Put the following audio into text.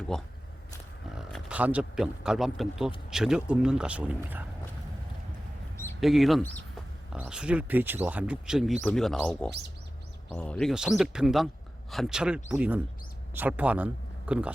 탄저병, 갈반병도 전혀 없는 가수원입니다. 여기는 수질 pH도 한 6.2 범위가 나오고 여기는 300평당 한 차를 뿌리는 살포하는 그런 가수.